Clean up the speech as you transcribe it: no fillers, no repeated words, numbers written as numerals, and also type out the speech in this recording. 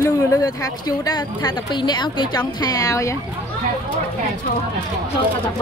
លឺថាខ្ជូតថាតែពីរនាក់គេចង់ថាឲ្យ។